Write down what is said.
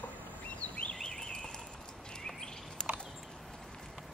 (no speech)